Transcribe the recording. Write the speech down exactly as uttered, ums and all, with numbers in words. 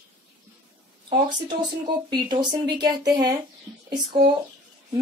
Oxytocin को Pitocin भी कहते हैं, इसको।